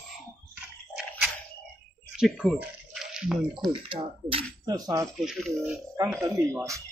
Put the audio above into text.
一块、两块、三块，这三块这个刚整理完。